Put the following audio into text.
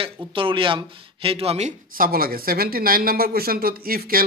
উত্তৰ উলিয়াম, সেইটো আমি চাব লাগে। 79 নম্বৰ কুৱেশ্যনটোত if.